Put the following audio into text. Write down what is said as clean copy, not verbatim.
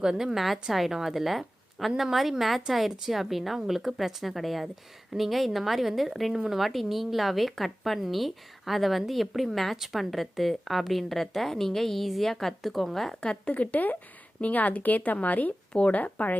வந்து மேட்ச் ஆகிடும். அதில் அந்த மாதிரி மேட்ச் ஆயிடுச்சு அப்படின்னா உங்களுக்கு பிரச்சனை கிடையாது. நீங்கள் இந்த மாதிரி வந்து 2-3 வாட்டி நீங்களாவே கட் பண்ணி அதை வந்து எப்படி மேட்ச் பண்ணுறது அப்படின்றத நீங்கள் ஈஸியாக கற்றுக்கோங்க. கற்றுக்கிட்டு நீங்கள் அதுக்கேற்ற மாதிரி போட பழ.